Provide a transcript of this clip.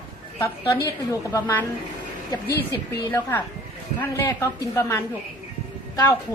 ตอนนี้ก็อยู่กับประมาณเกือบ20 ปีแล้วค่ะ ครั้งแรกก็กินประมาณอยู่9ขวด